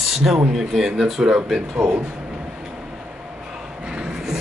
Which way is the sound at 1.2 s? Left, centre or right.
Centre.